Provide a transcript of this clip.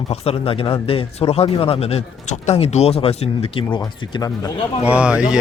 박살은 나긴 하는데 서로 합의만 하면은 적당히 누워서 갈 수 있는 느낌으로 갈 수 있긴 합니다. 와, 이게.